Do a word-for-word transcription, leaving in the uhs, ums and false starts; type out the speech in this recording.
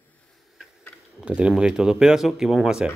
Acá tenemos estos dos pedazos. ¿Qué vamos a hacer?